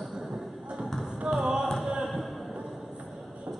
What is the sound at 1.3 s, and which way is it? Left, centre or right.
Music, centre.